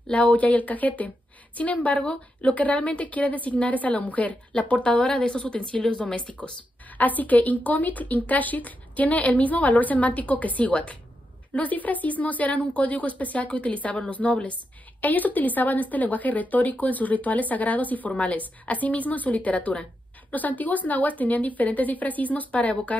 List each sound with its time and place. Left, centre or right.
0.1 s speech: left
7.0 s a woman's voice: left